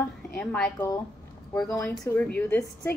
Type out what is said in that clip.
and Michael. We're going to review this together.